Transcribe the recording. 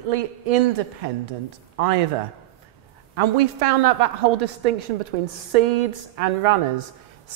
Independent either. And we found that that whole distinction between seeds and runners.